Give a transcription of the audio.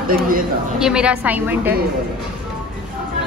ये मेरा असाइनमेंट है।